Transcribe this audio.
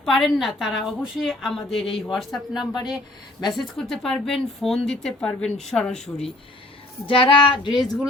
পারেন না, তারা অবশ্যই আমাদের এই হোয়াটসঅ্যাপ নাম্বারে মেসেজ করতে পারবেন, ফোন দিতে পারবেন সরাসরি। যারা ড্রেসগুলো।